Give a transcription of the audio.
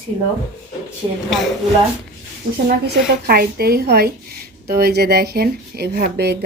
ছিল সে ভাতগুলা কিছু না কিছু তো খাইতেই হয়। তো এই যে দেখেন এভাবে।